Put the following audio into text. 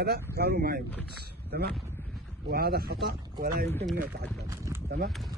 هذا قالوا ما يمكنش، تمام، وهذا خطأ ولا يمكن انه يتعدل، تمام.